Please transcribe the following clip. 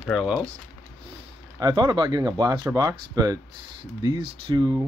Parallels. I thought about getting a blaster box, but these two